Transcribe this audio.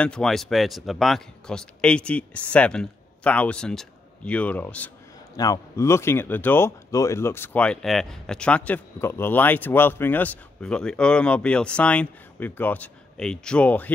Lengthwise beds at the back. It costs 87,000 euros. Now, looking at the door, though it looks quite attractive, we've got the light welcoming us, we've got the Euramobil sign, we've got a drawer